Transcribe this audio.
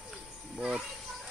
Bo.